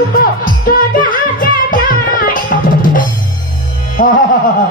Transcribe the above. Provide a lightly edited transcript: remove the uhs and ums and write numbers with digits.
को तो जहां से प्यारा है।